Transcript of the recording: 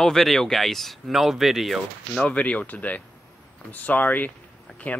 No video, guys. No video. No video today. I'm sorry. I can't.